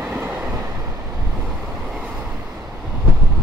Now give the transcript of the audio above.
(no speech)